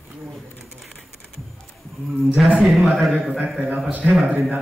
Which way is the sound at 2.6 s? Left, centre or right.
Centre.